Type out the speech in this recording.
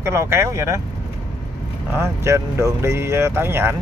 Cái lo kéo vậy đó. Đó, trên đường đi tới nhà ảnh.